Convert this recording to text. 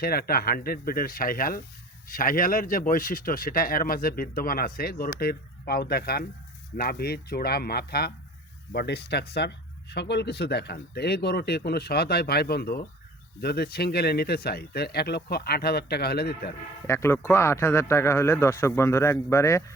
একটা 100 বিডের শাহিওয়াল। শাহিওয়ালের যে বৈশিষ্ট্য সেটা এর মাঝে বিদ্যমান আছে। গরুটির পাও দেখান, নাভি, চূড়া, মাথা, বডি স্ট্রাকচার সকল কিছু দেখান। তো এই গরুটি কোনো সহদয় ভাই বন্ধু যদি সিঙ্গেলে নিতে চাই তো 1,08,000 টাকা হলে দিতে পারবে। 1,08,000 টাকা হলে দর্শক বন্ধুরা একবারে।